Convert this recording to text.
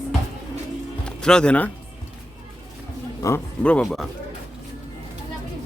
들어가도 되나? 어? 물어봐봐.